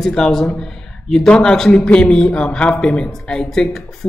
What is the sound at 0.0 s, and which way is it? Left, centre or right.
A man's voice, centre.